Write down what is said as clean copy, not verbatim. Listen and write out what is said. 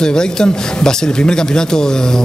De Brighton va a ser el primer campeonato